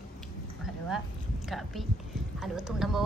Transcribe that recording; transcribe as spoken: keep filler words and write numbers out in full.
ഹലുവ കാപ്പി, ഹലുവ തുണ്ടൻ.